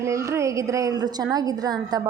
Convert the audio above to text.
ಎಲ್ಲರೂ ಹೇಗಿದ್ರೆ, ಎಲ್ಲರೂ ಚೆನ್ನಾಗಿದ್ರ ಅಂತ.